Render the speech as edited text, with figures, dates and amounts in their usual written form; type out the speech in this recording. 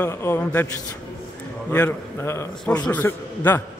Ovom dečicom. Jer to što se, da,